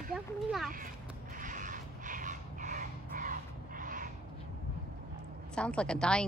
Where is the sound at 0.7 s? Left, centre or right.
Right.